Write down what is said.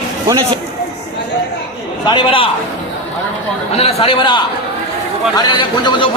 1.75, 12.5, 15, 12.5. अरे, कोणतं कोणतं?